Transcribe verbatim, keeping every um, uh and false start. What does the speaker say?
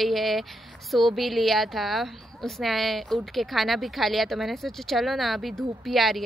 है, सो भी लिया था उसने, उठ के खाना भी खा लिया। तो मैंने सोचा चलो ना अभी धूप भी आ रही है।